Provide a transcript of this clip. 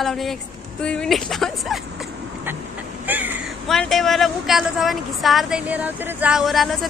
लाउने 1-2 मिनट लाउँछ। मैले त्यही भएर उकालो छ भने घिसार्दै लिएर आउँछु र जहाँ ओह्रालो छ।